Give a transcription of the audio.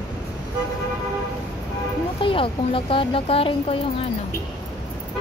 Ano kaya kung lakad-lakarin ko yung ano?